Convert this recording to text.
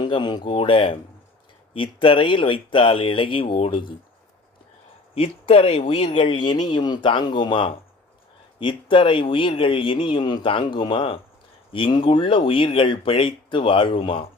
தங்கம் கூட இத்தரையில் வைத்தால் இளகி ஓடுது. இத்தரை உயிர்கள் இனியும் தாங்குமா? இத்தரை உயிர்கள் இனியும் தாங்குமா? இங்குள்ள உயிர்கள் பிழைத்து வாழுமா?